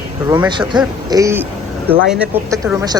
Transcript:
রুমের সাথে এই লাইনের প্রত্যেকটা রুমের সাথে।